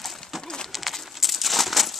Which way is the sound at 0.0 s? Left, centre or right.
Centre.